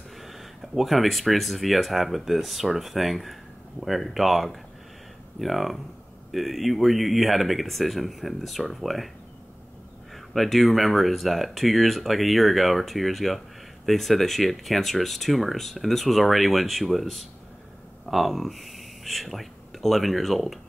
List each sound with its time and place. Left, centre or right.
0.2 s speech: centre
10.1 s speech: centre